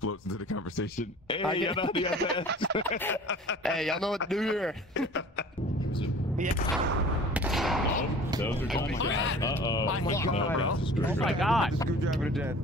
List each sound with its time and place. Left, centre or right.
0.0 s speech: left
1.3 s speech: centre
3.6 s a man's voice: centre
7.3 s gunshot: centre
8.7 s speech: left
9.4 s speech: centre
11.1 s a man's voice: centre